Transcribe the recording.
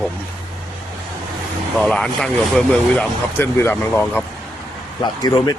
ผม ต่อร้านตั้งอยู่อำเภอเมืองบุรีรัมย์ครับเส้นบุรีรัมย์นางรองครับ หลักกิโลเมตร